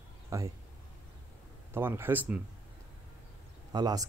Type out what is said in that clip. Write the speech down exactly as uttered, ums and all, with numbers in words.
اهي. طبعا الحصن العسكري.